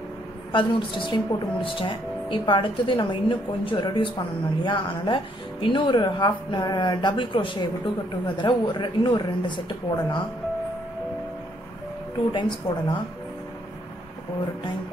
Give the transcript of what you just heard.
11 ஸ்டிச்லையும் போட்டு முடிச்சிட்டேன். இப்போ அடுத்தது நம்ம இன்னும் கொஞ்சம் ரெடியூஸ் பண்ணணும் இல்லையா, அதனால் இன்னும் ஒரு half double crochet டுகெதரை இன்னும் ஒரு 2 செட்டு போடலாம். 2 டைம்ஸ் போடலாம். ஒரு டைம்.